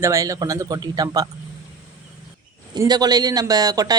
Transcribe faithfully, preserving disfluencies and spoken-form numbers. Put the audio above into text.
இந்த வயலில் கொண்டாந்து கொட்டிட்டோம்ப்பா. இந்த கொல்லையிலையும் நம்ம கொட்டாய்.